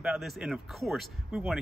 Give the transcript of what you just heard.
About this, and of course, we want to